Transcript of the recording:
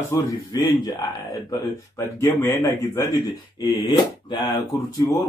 So revenge, but game yainakidza, nditi ehe, kurutiviwo.